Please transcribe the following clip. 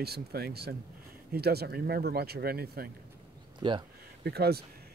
Some things, and he doesn't remember much of anything. Yeah. Because